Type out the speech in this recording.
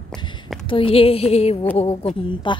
तो ये है वो गुम्पा।